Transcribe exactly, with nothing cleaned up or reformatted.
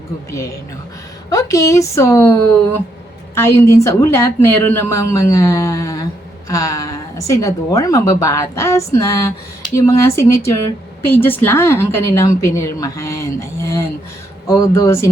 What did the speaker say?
Gobyerno. Okay, so ayon din sa ulat, meron namang mga uh, senador, mambabatas na yung mga signature pages lang ang kanilang pinirmahan. Ayan. Although